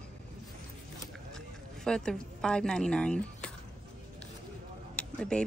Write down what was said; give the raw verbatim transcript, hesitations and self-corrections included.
For the five ninety-nine. The baby.